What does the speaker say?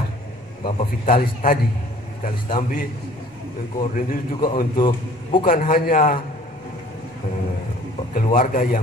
Bapak Vitalis tadi, Vitalis Tambi, mengkoordinir juga untuk bukan hanya keluarga yang